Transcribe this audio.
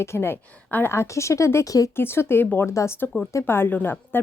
দেখে নেয়। আর আখি সেটা দেখে কিছুতেই বরদাস্ত করতে পারল না। তার।